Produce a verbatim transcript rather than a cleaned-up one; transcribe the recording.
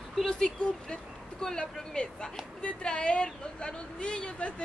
Pero si cumples con la promesa de traernos a los niños a este